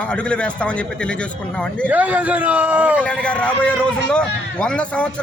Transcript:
అడుగులు వేస్తామని చెప్పి తెలియజేసుకుంటున్నామండి. పవన్ కళ్యాణ్ గారు రాబోయే రోజుల్లో 100 సంవత్సరాలు.